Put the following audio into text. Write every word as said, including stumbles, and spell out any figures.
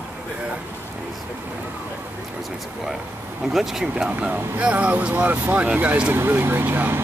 Yeah. Always, always makes it quiet. I'm glad you came down though. Yeah, it was a lot of fun. You guys did a really great job.